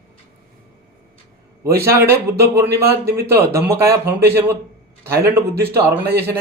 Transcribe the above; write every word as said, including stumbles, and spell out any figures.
वैशाख day Buddha Purnima निमित्त धम्मकाया foundation व Thailand Buddhist organisation.